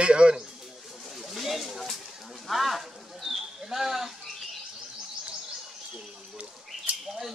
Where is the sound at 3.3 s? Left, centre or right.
Centre.